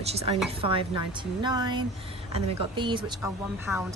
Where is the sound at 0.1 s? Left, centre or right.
Centre.